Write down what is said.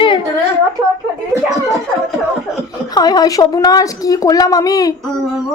হায় হায় সর্বনাশ, কি করলাম আমি?